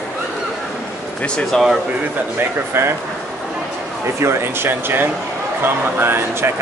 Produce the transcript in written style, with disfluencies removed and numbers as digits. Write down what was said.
This is our booth at the Maker Faire. If you're in Shenzhen, come and check